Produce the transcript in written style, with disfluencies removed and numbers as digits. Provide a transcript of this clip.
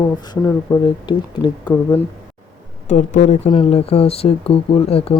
অপশনের উপরে একটি ক্লিক করবেন। তারপর এখানে লেখা আছে গুগল অ্যাকাউন্ট।